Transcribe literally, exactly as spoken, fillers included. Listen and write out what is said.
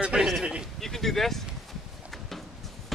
Everybody's you can do this.